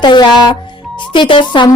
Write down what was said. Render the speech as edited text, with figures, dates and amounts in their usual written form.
స్థిత.